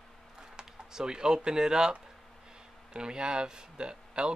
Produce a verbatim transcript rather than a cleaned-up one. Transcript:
So we open it up, and we have the El.